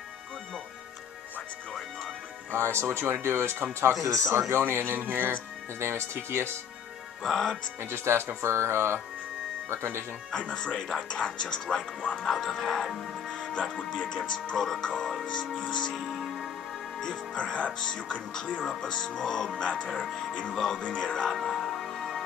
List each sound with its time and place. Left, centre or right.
2.5 s speech: right
4.0 s speech: right
4.7 s speech: right
5.8 s speech: right
7.2 s speech: centre
7.8 s speech: right
10.3 s speech: left; by 13.0 s centre
13.3 s speech: centre
15.9 s music: centre
17.0 s speech: centre
19.5 s speech: left
20.5 s speech: centre
21.3 s music: centre